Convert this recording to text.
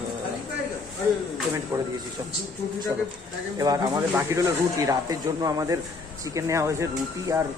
Payment করে দিয়েছি সব। চলো। এবার আমাদের বাকি রইলো রুটি। রাতের জন্য আমাদের চিকেন নেওয়া হয়েছে, রুটি আর।